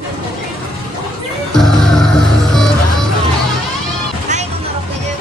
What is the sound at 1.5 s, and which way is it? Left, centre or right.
Music, centre.